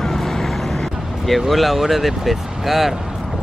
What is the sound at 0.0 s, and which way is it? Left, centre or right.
Vehicle, centre.